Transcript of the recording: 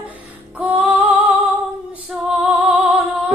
Consolazione.